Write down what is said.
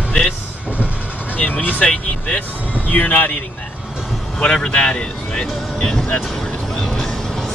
This, and when you say eat this, you're not eating that. Whatever that is, right? Yeah, that's gorgeous, by the way.